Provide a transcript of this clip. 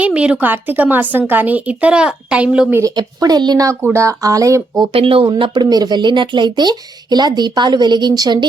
మీరు కార్తీక మాసం కానీ ఇతర టైంలో మీరు ఎప్పుడు వెళ్ళినా కూడా ఆలయం ఓపెన్లో ఉన్నప్పుడు మీరు వెళ్ళినట్లయితే ఇలా దీపాలు వెలిగించండి.